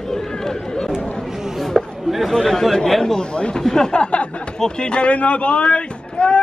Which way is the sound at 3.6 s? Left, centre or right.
Centre.